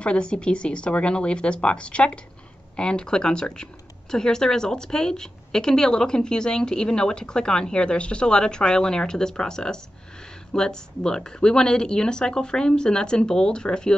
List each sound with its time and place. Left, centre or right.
0.0 s a woman's voice: left